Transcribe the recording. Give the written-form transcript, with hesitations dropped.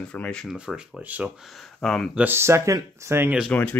Information in the first place. So the second thing is going to be